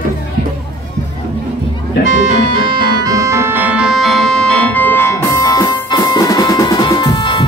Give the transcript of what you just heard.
Dan juga.